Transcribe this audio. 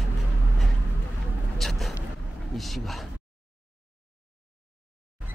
ちょっと石が。